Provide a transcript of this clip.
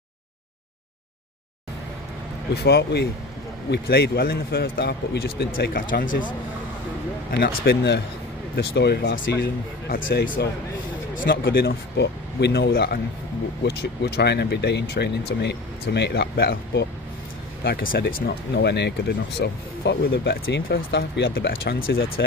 We thought we played well in the first half, but we just didn't take our chances. And that's been the story of our season, I'd say. So it's not good enough, but we know that, and we're trying every day in training to make that better. But like I said, it's not nowhere near good enough. So I thought we were the better team first half. We had the better chances, I'd say.